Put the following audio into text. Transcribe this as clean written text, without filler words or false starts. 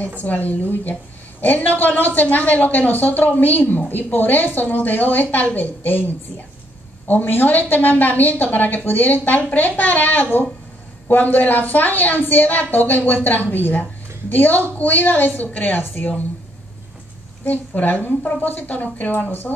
Jesús, aleluya. Él no conoce más de lo que nosotros mismos y por eso nos dejó esta advertencia. O mejor este mandamiento para que pudiera estar preparado cuando el afán y la ansiedad toquen vuestras vidas. Dios cuida de su creación. Por algún propósito nos creó a nosotros.